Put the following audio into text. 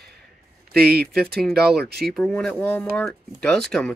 The $15 cheaper one at Walmart does come with